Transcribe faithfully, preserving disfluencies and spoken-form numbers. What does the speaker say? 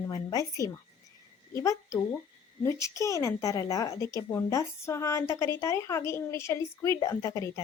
One by Seema. ಇವತ್ತು ನುಚ್ಕೆ ಏನಂತಾರಲ್ಲ, ಅದಕ್ಕೆ ಬೊಂಡಾಸ್ ಸಹ ಅಂತ ಕರೀತಾರೆ, ಹಾಗೆ ಇಂಗ್ಲೀಷಲ್ಲಿ ಸ್ಕ್ವಿಡ್ ಅಂತ ಕರೀತಾರೆ.